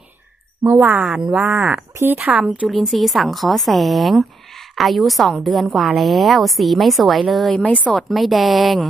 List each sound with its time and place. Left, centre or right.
1.0 s speech: centre
2.0 s speech: right
2.2 s speech: centre
2.7 s speech: centre